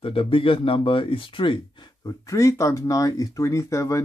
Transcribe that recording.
So the biggest number is 3. So 3 times 9 is 27.